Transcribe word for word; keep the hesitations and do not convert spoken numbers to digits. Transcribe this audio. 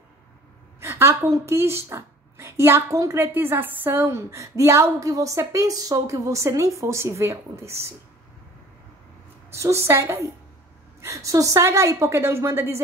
A conquista e a concretização de algo que você pensou que você nem fosse ver acontecer. Sossega aí. Sossega aí, porque Deus manda dizer.